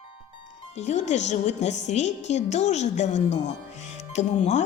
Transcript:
Люди живуть на світі дуже давно, тому мають.